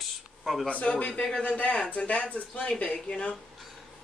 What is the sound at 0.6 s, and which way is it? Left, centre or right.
Speech, left.